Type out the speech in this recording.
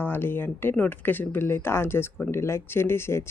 కావాలి అంటే notification bill అయితే ఆన్ చేసుకోండి. లైక్ చేయండి, షేర్.